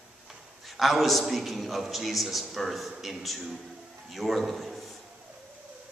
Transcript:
I was speaking of Jesus' birth into your life.